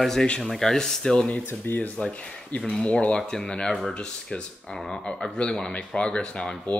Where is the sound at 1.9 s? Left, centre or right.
Left.